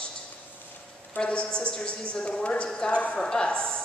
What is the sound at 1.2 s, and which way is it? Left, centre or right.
A woman's voice, left.